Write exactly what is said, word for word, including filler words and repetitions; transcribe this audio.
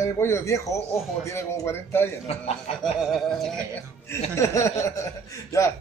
Pollo es viejo, ojo, tiene como cuarenta años. No. Ya.